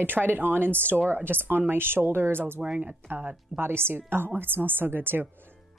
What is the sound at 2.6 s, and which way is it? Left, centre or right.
Speech, right.